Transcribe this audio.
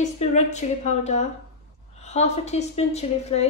Teaspoon red chili powder, half a teaspoon chili flakes.